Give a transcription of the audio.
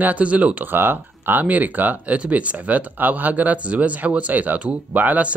ምክንያት እዚ ለውጢ ኸኣ ኣሜሪካ እቲ ቤት ጽሕፈት ኣብ ሃገራት ዝበዝሐ ወጻኢታቱ በዓላት።